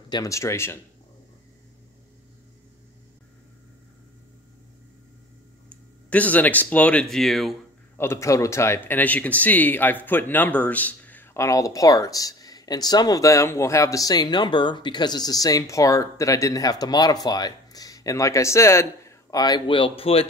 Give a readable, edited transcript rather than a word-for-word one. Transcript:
demonstration. This is an exploded view of the prototype, and as you can see, I've put numbers on all the parts, and some of them will have the same number because it's the same part that I didn't have to modify. And like I said, I will put